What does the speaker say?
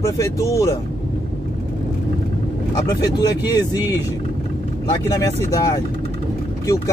Prefeitura. A prefeitura aqui exige, aqui na minha cidade, que o